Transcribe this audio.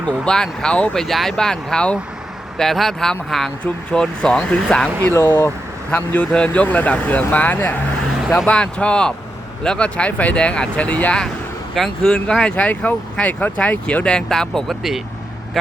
หมู่บ้านเขาไปย้ายบ้านเขา แต่ถ้าทำห่างชุมชน 2-3 กิโลทำยูเทิร์นยกระดับเกือกม้าเนี่ยชาวบ้านชอบ แล้วก็ใช้ไฟแดงอัจฉริยะ กลางคืนก็ให้เขาใช้เขียวแดงตามปกติ